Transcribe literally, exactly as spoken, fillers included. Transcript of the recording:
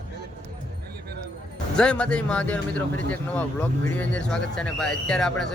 જય માતાજી મહાદેવ મિત્રો, ફરીથી એક નવા વ્લોગ વિડીયો અંદર સ્વાગત છે. અને ભાઈ, અત્યારે આપણે.